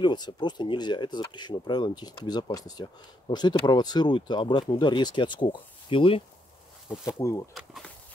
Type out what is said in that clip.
Просто нельзя. Это запрещено правилами техники безопасности. Потому что это провоцирует обратный удар, резкий отскок пилы. Вот такой вот.